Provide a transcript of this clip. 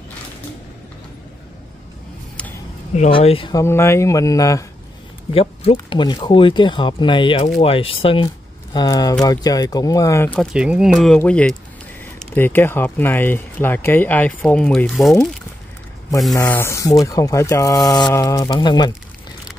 Rồi hôm nay mình gấp rút mình khui cái hộp này ở ngoài sân, vào trời cũng có chuyển mưa quý vị. Thì cái hộp này là cái iPhone 14 mình mua không phải cho bản thân mình.